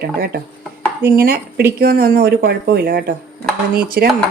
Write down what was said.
കേട്ടോ. ഇതിങ്ങനെ പിടിക്കുമെന്നൊന്നും ഒരു കുഴപ്പമില്ല കേട്ടോ. നമ്മൾ ഇനി ഇച്ചിരി.